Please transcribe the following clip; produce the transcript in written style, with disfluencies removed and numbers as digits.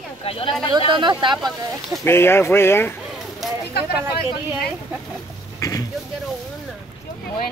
Cayó la Yuto no está para que. Mire, ya fue ya. Yo quiero una. Bueno.